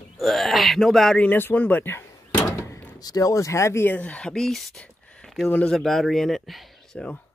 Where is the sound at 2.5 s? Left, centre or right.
Left.